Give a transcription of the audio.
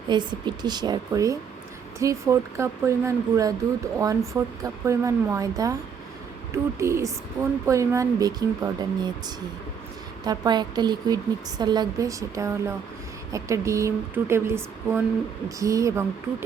রেসিপিটি শেয়ার করি। 3/4 কাপ পরিমাণ গুঁড়া দুধ, 1/4 কাপ পরিমাণ ময়দা, 2 স্পুন পরিমাণ বেকিং পাউডার নিয়েছি। তারপর একটা লিকুইড মিক্সার লাগবে, সেটা হলো একটা ডিম, 2 টেবিল স্পুন ঘি এবং 2।